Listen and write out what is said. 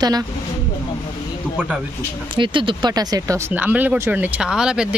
Dupatta with dupatta. With dupatta set వస్తుంది. Umbrella కూడా చూడండి, చాలా పెద్ద.